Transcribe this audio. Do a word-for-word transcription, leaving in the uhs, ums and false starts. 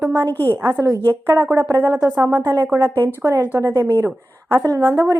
కుటుంబానికి అసలు ఎక్కడా కూడా ప్రజలతో సంబంధం లేకుండా తెంచుకొని వెళ్తున్నదే మీరు. అసలు నందమూరి.